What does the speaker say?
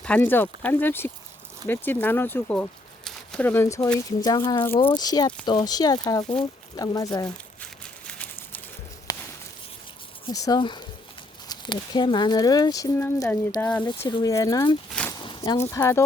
반접씩 몇 집 나눠주고 그러면 저희 김장하고 씨앗하고 딱 맞아요. 그래서 이렇게 마늘을 심는답니다. 며칠 후에는 양파도.